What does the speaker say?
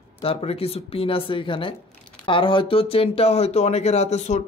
তারপরে কিছু পিন আছে এখানে। আর হয়তো চেনটা হয়তো অনেকের হাতে ছোট।